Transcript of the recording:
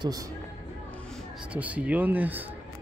Estos sillones.